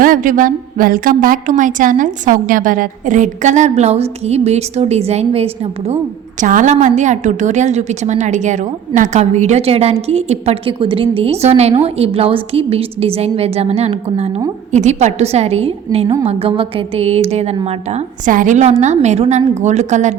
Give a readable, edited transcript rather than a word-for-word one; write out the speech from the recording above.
Everyone, welcome back to my channel Sougnya Bharat. Red colour blouse కి beads తో design వేసినప్పుడు చాలా మంది ఆ ట్యుటోరియల్ చూపించమని అడిగారు. నాకు ఆ వీడియో చేయడానికి ఇప్పటికీ కుదిరింది. సో నేను ఈ బ్లౌజ్ కి బీడ్స్ డిజైన్ వేద్దామని అనుకున్నాను. ఇది పట్టు శారీ. నేను మగ్గం వర్క్ అయితే వేయలేదన్నమాట. శారీలో ఉన్న maroon and gold colour.